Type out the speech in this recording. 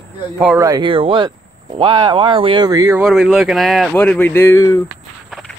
Part right here. What? Why are we over here? What are we looking at? What did we do?